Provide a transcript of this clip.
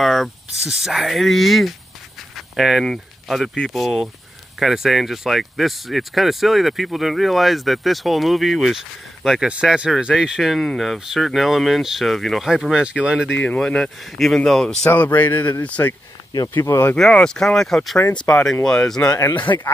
Our society, and other people kind of saying just like this, it's kind of silly that people didn't realize that this whole movie was like a satirization of certain elements of, you know, hypermasculinity and whatnot, even though it was celebrated. And it's like, you know, people are like, oh, it's kind of like how Trainspotting was. And like,